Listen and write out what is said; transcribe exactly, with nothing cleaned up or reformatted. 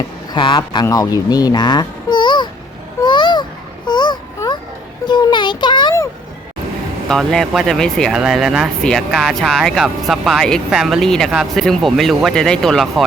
ครับทางออกอยู่นี่นะ เออเออเออเอออยู่ไหนกัน ตอนแรกว่าจะไม่เสียอะไรแล้วนะ เสียกาชาให้กับ Spy X Family นะครับ ซึ่งผมไม่รู้ว่าจะได้ตัวละคร